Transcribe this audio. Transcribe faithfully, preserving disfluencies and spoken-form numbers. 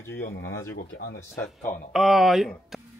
じゅうよんのななじゅうご系、あの下側の。ああ、うん。